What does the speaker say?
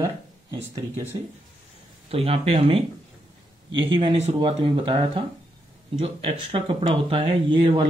इस तरीके से। तो यहाँ पे हमें यही मैंने शुरुआत में बताया था, जो एक्स्ट्रा कपड़ा होता है ये वाला।